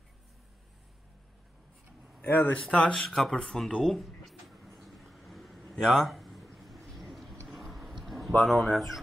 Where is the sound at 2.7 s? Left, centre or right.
Left.